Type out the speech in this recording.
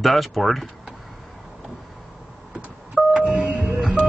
Dashboard.